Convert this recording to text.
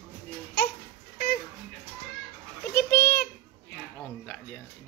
Kejepit. Oh enggak dia.